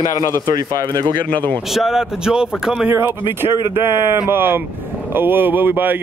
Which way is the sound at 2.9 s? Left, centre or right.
Right.